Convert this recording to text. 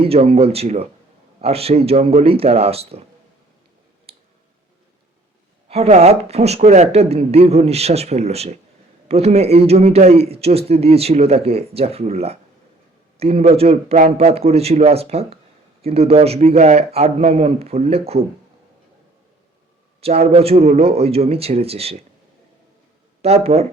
জঙ্গল ছিল, আর সেই জঙ্গলেই তারা আসত। হঠাৎ ফোঁস করে একটা দীর্ঘ নিঃশ্বাস ফেলল সে। প্রথমে এই জমিটাই চষতে দিয়েছিল তাকে জাফরুল্লাহ। 3 বছর প্রাণপাত করেছিল আশফাক, কিন্তু 10 বিঘায় 8-9 মণ ফললে খুব। 4 বছর হলো ওই জমি ছেড়েছে সে। তারপর।